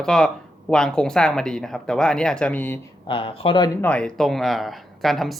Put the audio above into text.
แล้วก็วางโครงสร้างมาดีนะครับ แต่ว่าอันนี้อาจจะมีข้อด้อยนิดหน่อยตรงการทำ